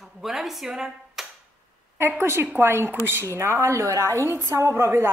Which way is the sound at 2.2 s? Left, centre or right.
Right.